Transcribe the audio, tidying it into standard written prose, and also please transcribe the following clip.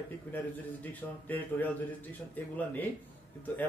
Pecuniary jurisdiction, territorial jurisdiction এগুলা নেই, কিন্তু এর।